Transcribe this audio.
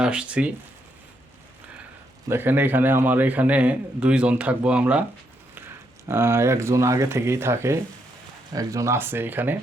আসছি। দেখেন এখানে আমার এখানে দুইজন থাকবো আমরা। একজন আগে থেকেই থাকে, একজন আছে এখানে।